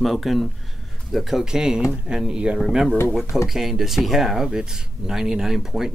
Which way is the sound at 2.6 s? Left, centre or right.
Centre.